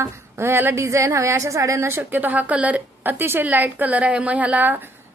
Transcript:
ह्याला डिझाईन हवे, अशा साड्यांना शक्यतो हा कलर अतिशय लाईट कलर आहे. मग ह्याला.